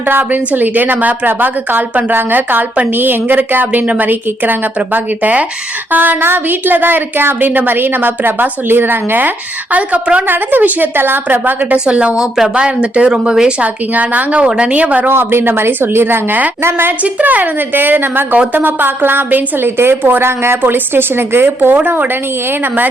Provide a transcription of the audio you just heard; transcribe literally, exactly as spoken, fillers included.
அப்படின்னு சொல்லிட்டு நம்ம பிரபாக்கு கால் பண்றாங்க. கால் பண்ணி எங்க இருக்க அப்படின்ற மாதிரி கேக்குறாங்க பிரபா கிட்ட. ஆஹ் நான் வீட்டில தான் இருக்கேன் அப்படின்ற மாதிரி நம்ம பிரபா சொல்லிடுறாங்க. அதுக்கப்புறம் நடந்த விஷயத்தெல்லாம் பிரபா கிட்ட சொல்லவும் பிரபா இருந்துட்டு ரொம்பவே ஷாக்கிங்கா நாங்க உடனே வரோம் அப்படின்ற மாதிரி சொல்லிடுறாங்க. நம்ம சித்ரா இருந்துட்டு நம்ம கௌதம பார்க்கலாம் அப்படின்னு சொல்லிட்டு போறாங்க போலீஸ் ஸ்டேஷனுக்கு. போன உடனேயே நம்ம.